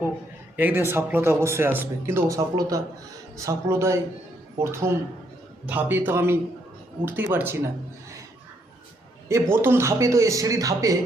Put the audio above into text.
একদিন সফলতা অবশ্যই আসবে। কিন্তু সফলতায় প্রথম ধাপে তো আমি উঠতেই পারছি না। এই প্রথম ধাপে তো এই সিঁড়ি ধাপে।